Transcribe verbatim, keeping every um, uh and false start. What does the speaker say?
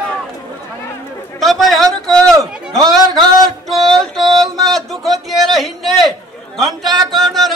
तपाईहरूको घर घर टोल टोलमा दुःख दिएर हिँड्ने घण्टा कर्णहरू।